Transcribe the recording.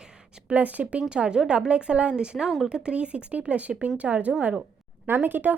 Plus shipping சார்ஜும், double எக்ஸ்எல்லாக இருந்துச்சுன்னா உங்களுக்கு 360 ப்ளஸ் ஷிப்பிங் சார்ஜும் வரும். நம்மக்கிட்ட.